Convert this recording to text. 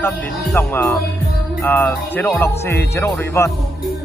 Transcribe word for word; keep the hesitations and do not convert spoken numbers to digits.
Tâm đến những dòng uh, uh, chế độ lọc xì, chế độ reverb.